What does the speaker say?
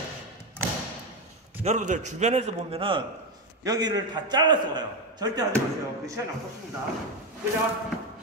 여러분들 주변에서 보면은 여기를 다 잘라서 와요. 절대 하지 마세요. 그 시간이 아깝습니다. 그냥.